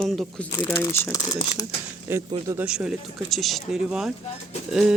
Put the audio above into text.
19 liraymış arkadaşlar. Evet, burada da şöyle toka çeşitleri var.